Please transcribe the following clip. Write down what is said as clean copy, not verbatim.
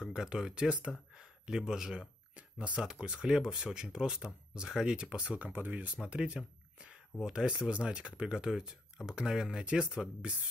Как готовить тесто, либо же насадку из хлеба, все очень просто. Заходите по ссылкам под видео, смотрите. Вот. А если вы знаете, как приготовить обыкновенное тесто, без